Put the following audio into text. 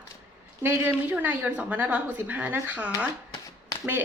ในเดือนมิถุนายน 2565 นะคะ Main.